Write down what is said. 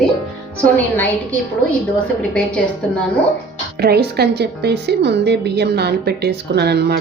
So నేను నైట్కి ఇప్పుడు ఈ దోశ ప్రిపేర్ చేస్తున్నాను. రైస్కి అని చెప్పేసి ముందే బియ్యం నానపెట్టేసుకున్నాను అనమాట.